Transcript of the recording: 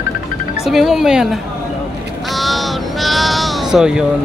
Sabi mo mamaya na. Oh no! So yun.